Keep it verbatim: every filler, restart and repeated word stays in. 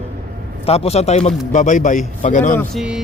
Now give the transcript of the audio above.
Tapos saan tayo magbabaybay? Pag ganon. Ano, si